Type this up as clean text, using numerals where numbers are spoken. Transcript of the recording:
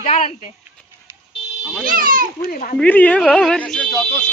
Jar আনতে। বেরিয়ে বাবা। যত।